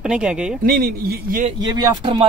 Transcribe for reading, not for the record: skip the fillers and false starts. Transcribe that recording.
नहीं क्या ये? नहीं, ये भी आफ्टर।